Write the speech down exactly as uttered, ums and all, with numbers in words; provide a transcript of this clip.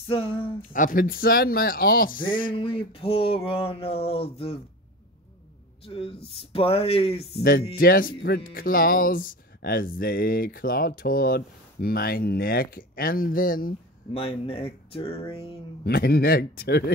Sauce. Up inside my ass. Then we pour on all the, the spicy. The desperate claws as they claw toward my neck and then my nectarine. My nectarine.